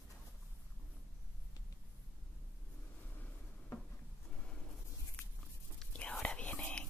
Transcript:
Y ahora viene.